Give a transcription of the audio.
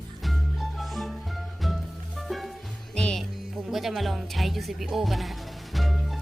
นี่ผมก็จะมาลองใช้ UCBO กันนะฮะ